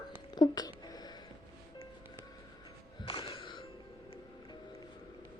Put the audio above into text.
오케이.